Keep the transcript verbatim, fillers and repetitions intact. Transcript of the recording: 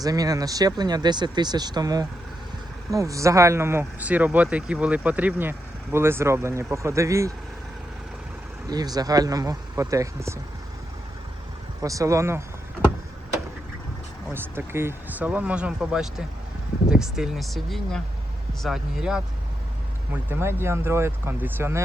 Замінено зчеплення десять тисяч тому. Ну, в загальному всі роботи, які були потрібні, були зроблені по ходовій і в загальному по техніці. По салону ось такий салон можемо побачити. Текстильне сидіння, задній ряд, мультимедіа Android, кондиціонер.